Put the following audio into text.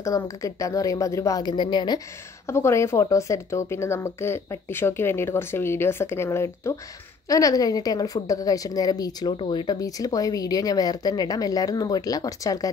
നമുക്ക് കിട്ടാന്ന് പറയുമ്പോൾ അതൊരു ഭാഗ്യം തന്നെയാണ്. അപ്പോൾ കുറേ ഫോട്ടോസ് എടുത്തു. പിന്നെ നമുക്ക് പട്ടി ഷോയ്ക്ക് വേണ്ടിയിട്ട് കുറച്ച് വീഡിയോസൊക്കെ ഞങ്ങൾ എടുത്തു. അങ്ങനെ അത് കഴിഞ്ഞിട്ട് ഞങ്ങൾ ഫുഡൊക്കെ കഴിച്ചിട്ട് നേരെ ബീച്ചിലോട്ട് പോയിട്ടോ. ബീച്ചിൽ പോയ വീഡിയോ ഞാൻ വേറെ തന്നെ ഇടാം. എല്ലാവരും ഒന്നും പോയിട്ടില്ല, കുറച്ച് ആൾക്കാർ.